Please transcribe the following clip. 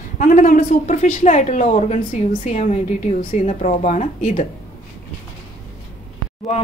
അങ്ങനെ നമ്മൾ സൂപ്പർഫിഷ്യലായിട്ടുള്ള organs use ചെയ്യാൻ വേണ്ടിയിട്ട് യൂസ് ചെയ്യുന്ന പ്രോബാണ് ഇത്.